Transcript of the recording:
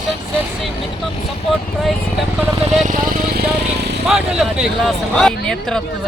ಸೇರಿಸಿ minimum support price, ಬೆಂಬಲ ಬೆಲೆ ಕಾನೂನು ಜಾರಿ ಮಾಡಲೇಬೇಕು. ಜಿಲ್ಲಾ ಸಮಿತಿ ನೇತೃತ್ವದಲ್ಲಿ.